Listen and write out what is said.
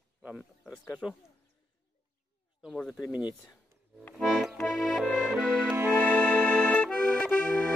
Вам расскажу, что можно применить.